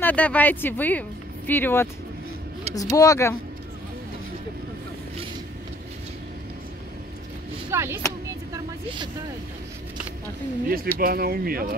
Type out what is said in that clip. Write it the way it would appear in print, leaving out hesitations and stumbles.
Давайте вы вперед. С Богом. Галь, если умеете тормозить, тогда это. А ты умеешь? Если бы она умела.